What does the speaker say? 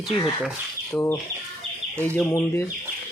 কিছুই হতো। তো এই যে মন্দির।